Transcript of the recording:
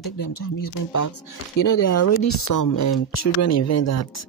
Take them to amusement parks. You know, there are already some children event that